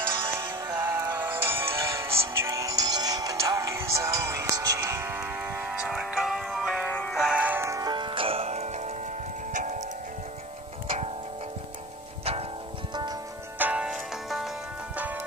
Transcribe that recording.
About those dreams, but talk is always cheap, so I go where I go.